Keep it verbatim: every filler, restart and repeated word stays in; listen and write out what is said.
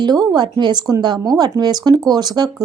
వాటిని వేసుకుందాము. వాటిని వేసుకొని కోర్సుగా.